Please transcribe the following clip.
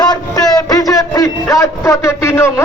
স্বার্থে বিজেপি, রাজপথে তৃণমূল।